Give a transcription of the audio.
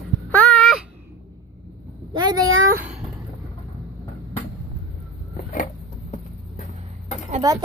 Hi! There they are. I bought.